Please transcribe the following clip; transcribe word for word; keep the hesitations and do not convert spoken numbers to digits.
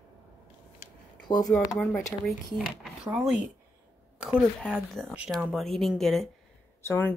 twelve-yard run by Tyreek. He probably could have had the touchdown, but he didn't get it. So I'm gonna